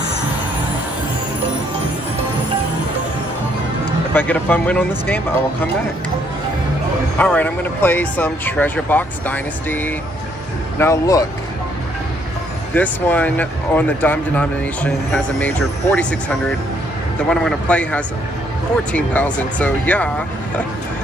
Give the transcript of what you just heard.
If I get a fun win on this game, I will come back. All right, I'm gonna play some Treasure Box Dynasty. Now look, this one on the dime denomination has a major 4,600. The one I'm gonna play has 14,000, so yeah.